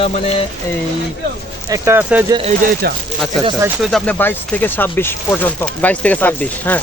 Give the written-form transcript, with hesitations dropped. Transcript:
মানে এই একটা আছে যে এই যে এটা, এটা সাইজ হচ্ছে আপনার 22 থেকে 26 পর্যন্ত। 22 থেকে 26। হ্যাঁ।